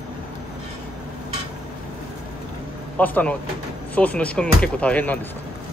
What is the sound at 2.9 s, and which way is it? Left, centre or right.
Speech, centre.